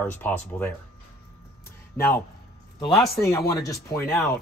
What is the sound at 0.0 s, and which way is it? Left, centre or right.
Speech, centre.